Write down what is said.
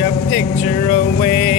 A picture away.